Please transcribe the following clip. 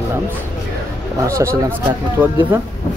اللمس. طبعا الشاشة اللمس كانت متوقفة.